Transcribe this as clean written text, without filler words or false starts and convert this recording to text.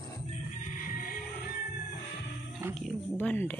Ang uban.